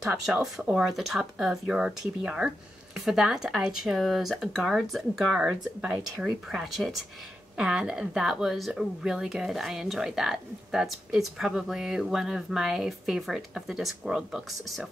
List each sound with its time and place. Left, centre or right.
0.0 s speech: centre